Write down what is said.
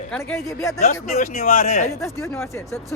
કારણ કે જે 2 10 દિવસની વાર હે. હજી 10 દિવસની વાર છે.